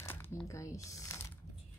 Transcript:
Yun guys.